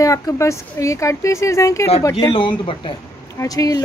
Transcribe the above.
आपके पास ये cut pieces हैं कि दुपट्टे? ये लोन दुपट्टा है। अच्छा, ये।